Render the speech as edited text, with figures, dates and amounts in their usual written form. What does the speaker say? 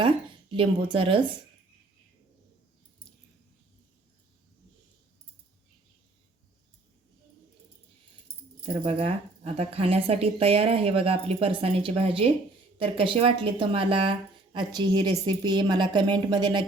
लिंबूचा रस. तर बघा आता खाण्यासाठी तयार आहे बघा आपली फरसाण्याची भाजी. तर कशी वाटली तुम्हाला आजची ही रेसिपी मला कमेंटमध्ये नक्की.